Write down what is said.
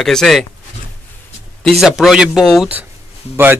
Like I say, this is a project boat, but